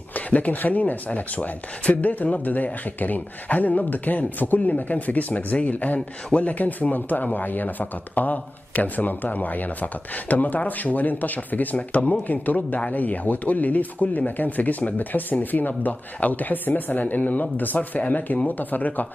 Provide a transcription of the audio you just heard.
لكن خليني أسألك سؤال، في بداية النبض ده يا أخي الكريم، هل النبض كان في كل مكان في جسمك زي الآن ولا كان في منطقة معينة فقط؟ كان في منطقة معينة فقط. طب ما تعرفش هو ليه انتشر في جسمك؟ طب ممكن ترد عليا وتقول لي ليه في كل مكان في جسمك بتحس ان في نبضة، أو تحس مثلا ان النبض صار في أماكن متفرقة؟